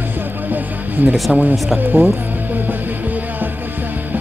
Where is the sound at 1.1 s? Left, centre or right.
Centre.